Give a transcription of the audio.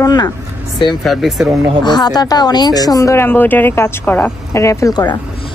না same fabrics এর অন্য হবে। হাতাটা অনেক সুন্দর এমব্রয়ডারি কাজ করা, র্যাফেল করা।